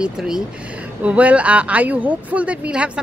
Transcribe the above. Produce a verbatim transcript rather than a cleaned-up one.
Three. Well, uh, are you hopeful that we'll have some?